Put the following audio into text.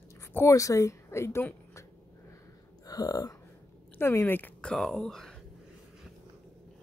Of course I don't. Let me make a call.